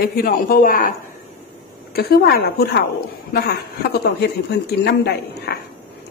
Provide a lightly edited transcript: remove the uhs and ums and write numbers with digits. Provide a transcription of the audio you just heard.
พี่น้อง เพราะว่า ก็คือว่าล่ะผู้เฒ่านะคะ เฮาก็ต้องเฮ็ดให้เพิ่นกินนำได้ค่ะ